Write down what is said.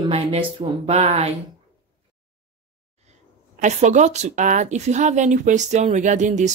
In my next one. Bye. I forgot to add, if you have any question regarding this